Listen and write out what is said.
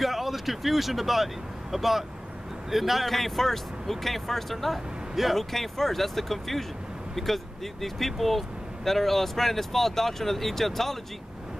Got all this confusion about it not who came first, who came first or not. Yeah. Or who came first? That's the confusion. Because these people that are spreading this false doctrine of Egyptology,